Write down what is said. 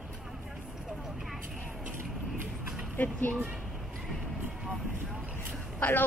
再见。Hello。